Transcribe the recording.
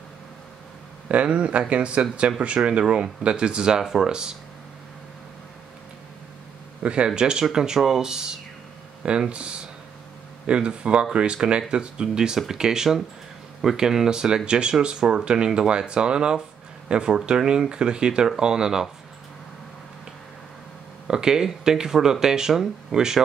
And I can set the temperature in the room that is desired for us. We have gesture controls, and if the Valkyrie is connected to this application, we can select gestures for turning the lights on and off and for turning the heater on and off. Okay, thank you for the attention. Wish you